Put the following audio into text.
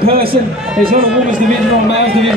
Person. There's not a woman's division or a male's division.